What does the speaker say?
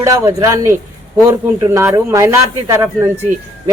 కూడా వజ్రాన్ని కోరుకుంటున్నారు. మైనార్టీ తరఫు నుంచి.